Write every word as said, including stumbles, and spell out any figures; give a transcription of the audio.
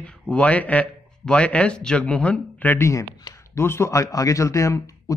Y Y S Jagmohan Reddy हैं। दोस्तों आ, आगे चलते हैं हम।